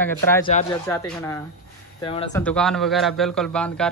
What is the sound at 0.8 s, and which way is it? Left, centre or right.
Speech, centre.